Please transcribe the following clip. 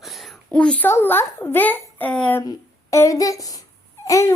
Uysallar ve evde en